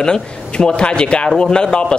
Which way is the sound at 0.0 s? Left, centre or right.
Centre.